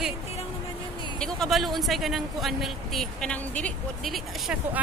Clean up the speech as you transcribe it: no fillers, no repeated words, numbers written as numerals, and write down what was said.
Hindi lang naman yun eh. Di ko kabalo unsay kanang kuan milk tea. Kanang dili na siya kuan.